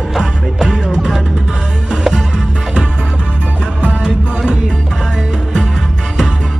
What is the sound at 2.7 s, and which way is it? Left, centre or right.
Music, right.